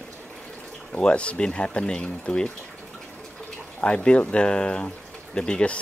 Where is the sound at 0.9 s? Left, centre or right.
Left.